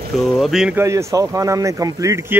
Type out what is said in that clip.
तो अभी इनका ये 100 खाना हमने कंप्लीट किया।